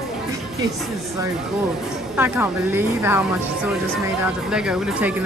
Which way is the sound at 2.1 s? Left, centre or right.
Centre.